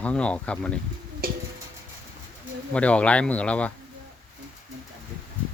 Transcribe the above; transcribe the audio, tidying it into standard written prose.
ข้างนอกครับมื้อนี้ บ่ได้ออกหลายมื้อแล้ววะ